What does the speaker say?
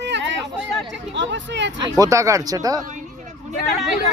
অবশ্যই আছে। কোথাকার সেটা?